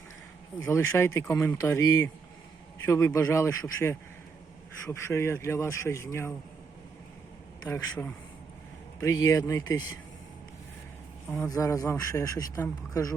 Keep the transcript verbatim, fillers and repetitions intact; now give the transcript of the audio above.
Залишайте коментарі, що ви бажали, щоб ще, щоб ще я для вас щось зняв. Так що приєднуйтесь. От зараз вам ще щось там покажу.